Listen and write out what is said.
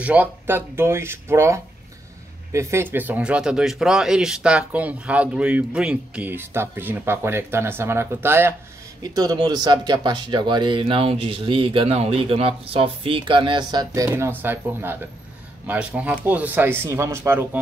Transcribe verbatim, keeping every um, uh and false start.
J dois Pro. Perfeito, pessoal, um J dois Pro, ele está com Hardware Brink, está pedindo para conectar nessa maracutaia. E todo mundo sabe que a partir de agora ele não desliga, não liga, não, só fica nessa tela e não sai por nada. Mas com Raposo sai sim. Vamos para o